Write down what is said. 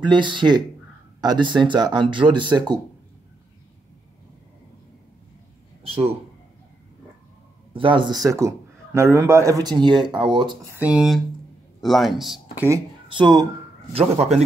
Place here at the center and draw the circle. So that's the circle. Now remember, everything here are what? Thin lines. Okay, so drop a perpendicular.